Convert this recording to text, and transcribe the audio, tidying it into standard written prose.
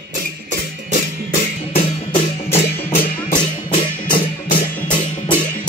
(no speech)